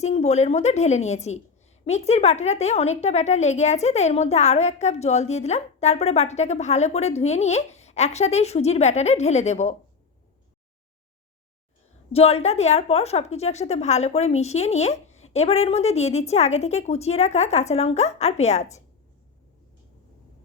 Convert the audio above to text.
বোলের মধ্যে ঢেলে নিয়েছি। মিক্সির বাটিটাতে অনেকটা ব্যাটার লেগে আছে, তাই এর মধ্যে আরও এক কাপ জল দিয়ে দিলাম। তারপরে বাটিটাকে ভালো করে ধুয়ে নিয়ে একসাথেই সুজির ব্যাটারে ঢেলে দেব। জলটা দেওয়ার পর সব কিছু একসাথে ভালো করে মিশিয়ে নিয়ে এবার এর মধ্যে দিয়ে দিচ্ছি আগে থেকে কুচিয়ে রাখা কাঁচা লঙ্কা আর পেঁয়াজ।